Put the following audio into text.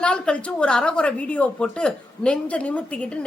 நாள் கழிச்சு ஒரு அறகுறை வீடியோ போட்டு நெஞ்ச நிமித்திக்கிட்டு.